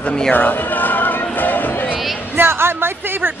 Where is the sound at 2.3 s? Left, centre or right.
Right.